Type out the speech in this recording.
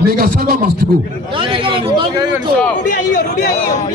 Gachagua must go. Rudia hiyo, rudia hiyo.